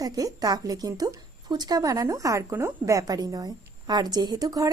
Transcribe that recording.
থাকে তাহলে কিন্তু ফুচকা বানানো আর কোনো ব্যাপারই নয়। আর যেহেতু ঘরে